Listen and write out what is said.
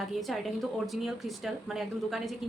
লাগিয়েছে। আর এটা কিন্তু অরিজিনাল ক্রিস্টাল, মানে একদম দোকানে যে।